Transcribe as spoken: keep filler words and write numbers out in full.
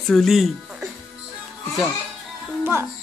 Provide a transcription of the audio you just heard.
Suli. Isa.